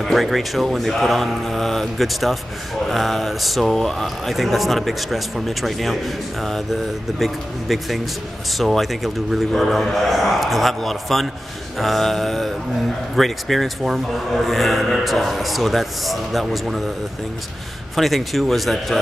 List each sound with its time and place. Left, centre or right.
0.0 s speech: centre
17.9 s speech: centre